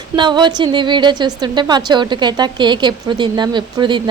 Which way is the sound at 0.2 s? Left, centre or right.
Centre.